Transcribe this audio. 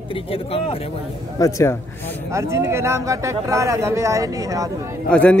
तरीके से काम करे भाई। अच्छा। अर्जुन के नाम का ट्रैक्टर आ रहा था, वे आए नहीं है आज। अच्छा।